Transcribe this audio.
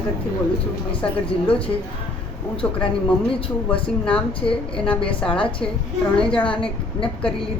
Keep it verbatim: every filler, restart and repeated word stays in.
મહીસાગરથી બોલું છું. મહીસાગર જિલ્લો છે. હું છોકરાની મમ્મી છું. વસીમ નામ છે. એના બે શાળા છે. ત્રણેય જણાને કિડનેપ કરી લીધા.